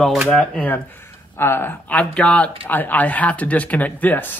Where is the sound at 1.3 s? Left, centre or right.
Left.